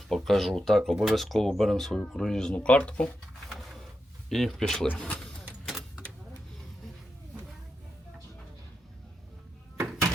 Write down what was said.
Покажу. Так, обов'язково беремо свою круїзну картку і пішли.